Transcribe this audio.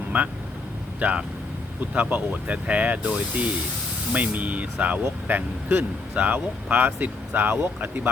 มะ จากพุทธพระโอษฐ์แท้ๆ โดยที่ไม่มีสาวกแต่งขึ้น สาวกภาสิทธิสาวกอธิบ